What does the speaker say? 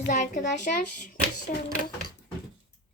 Arkadaşlar inşallah.